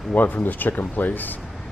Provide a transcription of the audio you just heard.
One from this chicken place.